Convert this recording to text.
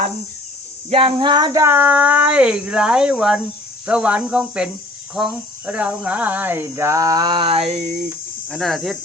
ยังหาได้หลายวัน สวรรค์ของเป็นของเราง่ายได้ อันนั้นอาทิตย์